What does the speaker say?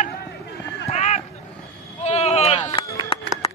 Awas.